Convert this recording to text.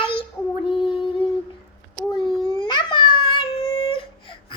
อุ่น อุ่นน้ำมัน